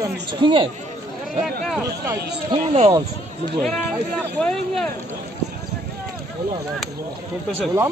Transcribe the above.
Chiqing ey. Chiqinglar olsin. Любой.